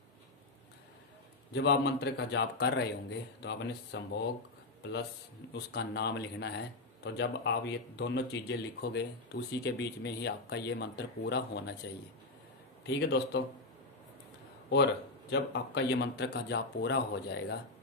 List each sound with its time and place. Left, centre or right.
1.5 s speech: left
5.5 s speech: left
12.8 s speech: left
14.7 s speech: left